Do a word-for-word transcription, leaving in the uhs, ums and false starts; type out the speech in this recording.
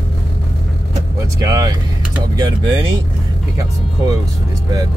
Let's go. Time to go to Burnie, pick up some coils for this bad boy.